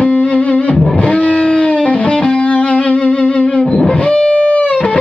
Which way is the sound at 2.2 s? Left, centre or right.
Left.